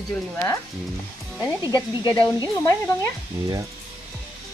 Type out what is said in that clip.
75. Dan ini tiga daun gini lumayan ya Bang ya? Iya.